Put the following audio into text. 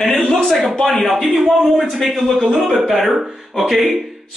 And it looks like a bunny. Now give me one moment to make it look a little bit better, okay?